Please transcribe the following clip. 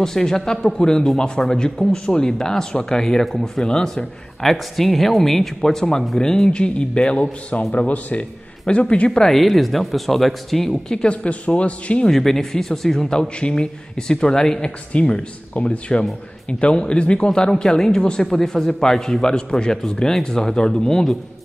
Você já está procurando uma forma de consolidar a sua carreira como freelancer, a X-Team realmente pode ser uma grande e bela opção para você. Mas eu pedi para eles, né, o pessoal do X-Team, o que que as pessoas tinham de benefício ao se juntar ao time e se tornarem X-Teamers, como eles chamam. Então, eles me contaram que além de você poder fazer parte de vários projetos grandes ao redor do mundo,